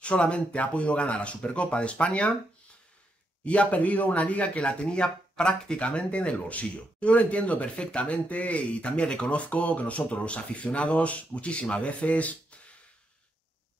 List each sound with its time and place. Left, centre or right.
0.0 s speech: left
3.4 s speech: left